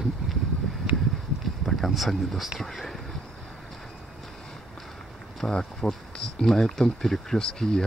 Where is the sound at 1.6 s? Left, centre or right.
Centre.